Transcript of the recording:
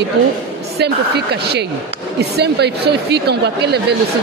Sempre fica cheio e sempre as pessoas ficam com aquela velocidade.